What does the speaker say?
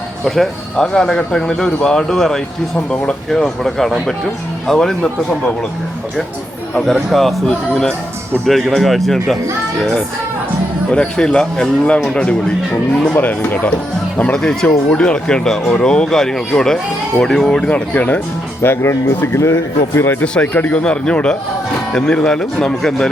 പക്ഷേ ആ കാലഘട്ടങ്ങളിൽ ഒരുപാട് വെറൈറ്റി സംഭവങ്ങളൊക്കെ നമുക്കിവിടെ കാണാൻ പറ്റും. അതുപോലെ ഇന്നത്തെ സംഭവങ്ങളൊക്കെ. ഓക്കെ, ആൾക്കാരൊക്കെ ആസ്വദിച്ച് ഇങ്ങനെ ഫുഡ് കഴിക്കണ കാഴ്ച കേട്ടോ. യെസ്, ഒരു രക്ഷയില്ല, എല്ലാം കൊണ്ട് അടിപൊളി, ഒന്നും പറയാനില്ല കേട്ടോ. നമ്മുടെ ചേച്ചി ഓടി നടക്കേണ്ട ഓരോ കാര്യങ്ങൾക്കും ഇവിടെ ഓടി ഓടി നടക്കുകയാണ്. ബാക്ക്ഗ്രൗണ്ട് മ്യൂസിക്കിൽ copy right strike അടിക്കുമെന്ന് അറിഞ്ഞുകൂടാ, എന്നിരുന്നാലും നമുക്ക് എന്തായാലും.